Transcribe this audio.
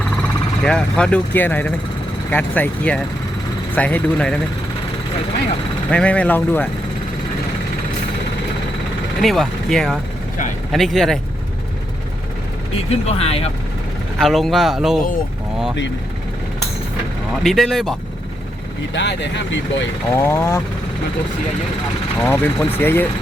เดี๋ยวขอดูเกียร์หน่อยได้ไหม การใส่เกียร์ ใส่ให้ดูหน่อยได้ไหม ใส่ทำไมครับ ไม่ไม่ไม่ลองดูอ่ะอันนี้วะเกียร์เหรอ ใช่ อันนี้คืออะไร ดีขึ้นก็หายครับ เอาลงก็ low อ๋อ ดีด อ๋อ ดีดได้เลยบ่ ดีดได้แต่ห้ามดีดบ่อย อ๋อ มันตัวเสียเยอะครับ อ๋อ เป็นผลเสียเยอะ